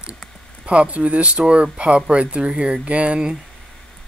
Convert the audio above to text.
Pop through this door, pop right through here again.